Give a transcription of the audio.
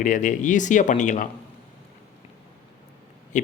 கிடையாது, ஈஸியாக பண்ணிக்கலாம்.